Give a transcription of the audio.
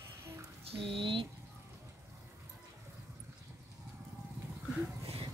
Ci.